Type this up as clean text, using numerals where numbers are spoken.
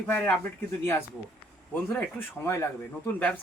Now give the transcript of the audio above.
ফায়ারের আপডেট কিন্তু নিয়ে আসবো। বন্ধুরা, একটু সময় লাগবে, নতুন ব্যবসা।